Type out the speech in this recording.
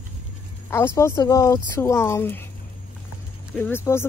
I was supposed to go to, we were supposed to